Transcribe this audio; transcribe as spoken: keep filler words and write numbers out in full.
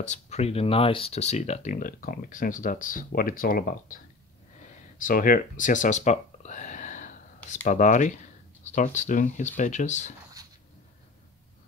That's pretty nice to see that in the comic, since that's what it's all about. So here Cesar Spa Spadari starts doing his pages.